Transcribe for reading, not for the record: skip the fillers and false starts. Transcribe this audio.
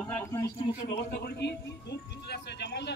আমরা একটু মিষ্টি মুখের ব্যবস্থা করেছি। খুব। জামালদা।